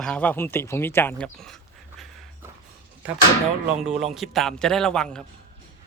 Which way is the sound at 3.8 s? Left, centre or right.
Centre.